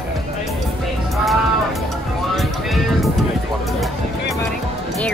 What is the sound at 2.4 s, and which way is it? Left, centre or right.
Music, centre.